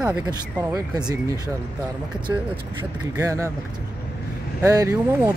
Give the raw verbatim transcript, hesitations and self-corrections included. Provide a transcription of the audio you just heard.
صافي كنشد الطوموبيل كنزيد نيشان للدار، ما كتكونش عندك الكانه ما كت... آه اليوم.